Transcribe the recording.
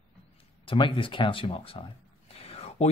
To make this calcium oxide. Or